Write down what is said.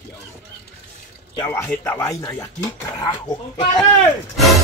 Ya bajé esta vaina y aquí, carajo. ¡Compadre!